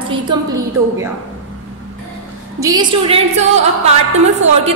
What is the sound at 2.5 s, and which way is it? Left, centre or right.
Speech, centre.